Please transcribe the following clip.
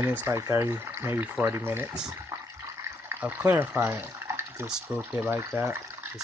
It's like 30, maybe 40 minutes of clarifying. Just scoop it like that. Just